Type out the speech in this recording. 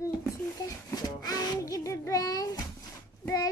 İçinde aynı gibi ben.